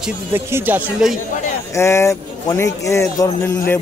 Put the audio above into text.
দেখি যে আসলেই অনেক ধরনের।